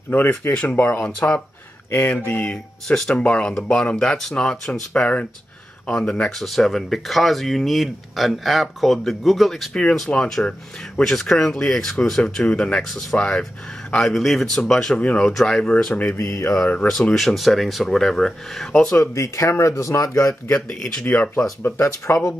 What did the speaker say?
Notification bar on top and the system bar on the bottom. That's not transparent on the Nexus 7 because you need an app called the Google Experience Launcher, which is currently exclusive to the Nexus 5. I believe it's a bunch of, you know, drivers or maybe resolution settings or whatever. Also, the camera does not get the HDR+, but that's probably